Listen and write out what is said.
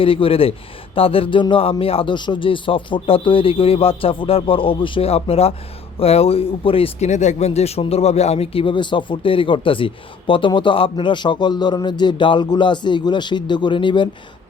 তৈরি করে দেয়। তাদের জন্য আমি আদর্শ যে সফট ফুডটা তৈরি করি বাচ্চা ফোটার পর অবশ্যই আপনারা ওই উপরে স্ক্রিনে দেখবেন যে সুন্দরভাবে আমি কিভাবে সফট ফুড তৈরি করতেছি। প্রথমত আপনারা সকল ধরনের যে ডালগুলো আছে এগুলো সিদ্ধ করে নেবেন।